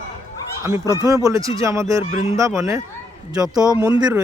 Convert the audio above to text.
আমি প্রথমে বলেছি যে আমাদের বৃন্দাবনে যত মন্দির।